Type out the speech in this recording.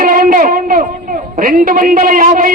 Round 250.